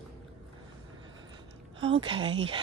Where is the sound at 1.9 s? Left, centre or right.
Centre.